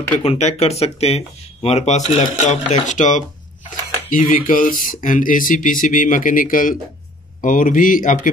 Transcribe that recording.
पे कांटेक्ट कर सकते हैं। हमारे पास laptop, desktop, e vehicles and AC, PCB, mechanical और भी आपके।